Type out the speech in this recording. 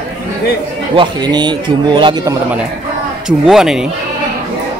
Wah, ini jumbo lagi teman-teman ya. Jumboan ini.